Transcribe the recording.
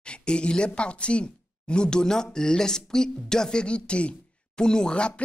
Et il est parti, nous donnant l'Esprit de vérité pour nous rappeler.